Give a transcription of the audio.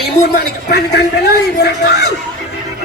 มูลมานี่ก็ปันกันไปเลยบ่ละ